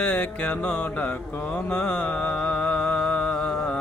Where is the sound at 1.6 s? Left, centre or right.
Centre.